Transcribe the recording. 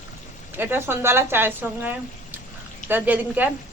এটা সন্ধ্যাবেলা চায়ের সঙ্গে, তা যেদিনকে।